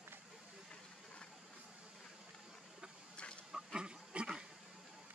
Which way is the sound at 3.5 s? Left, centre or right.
Right.